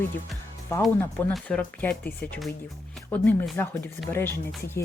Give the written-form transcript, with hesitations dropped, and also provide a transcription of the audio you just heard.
Видів, фауна понад 45 тисяч видів. Одним із заходів збереження цієї